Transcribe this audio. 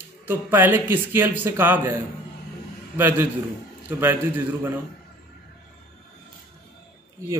तो पहले किसकी हेल्प से कहा गया है? वैद्युत द्विध्रुव। तो वैद्युत द्विध्रुव बनाओ, ये।